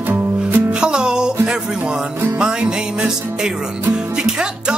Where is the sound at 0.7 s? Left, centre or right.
Centre.